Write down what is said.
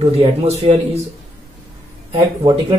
To the atmosphere is act vertical.